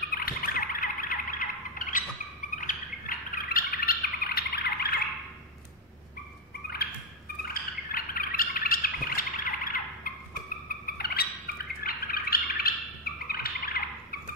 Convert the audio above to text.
(no speech)